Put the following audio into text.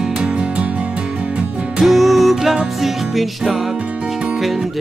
Und du glaubst, ich bin stark, ich kenn